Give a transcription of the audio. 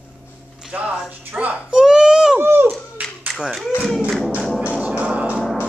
Dodge truck. Woo! Go ahead. Good job.